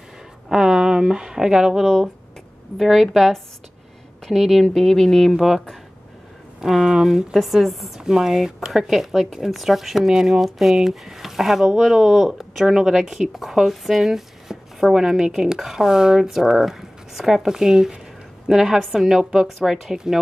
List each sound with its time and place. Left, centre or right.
0.5 s speech: centre
2.8 s speech: centre
6.6 s a woman's voice: centre
7.3 s speech: centre
8.0 s a woman's voice: centre